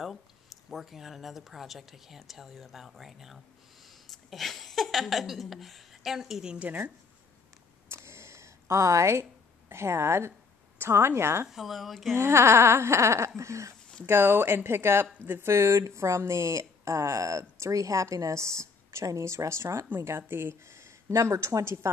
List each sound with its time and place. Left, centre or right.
0.7 s speech: centre
7.9 s a sound: right
10.8 s speech: right
11.4 s speech: centre
12.2 s speech: right
14.0 s speech: right
15.5 s speech: right